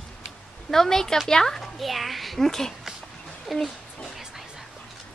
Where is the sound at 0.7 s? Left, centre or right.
Centre.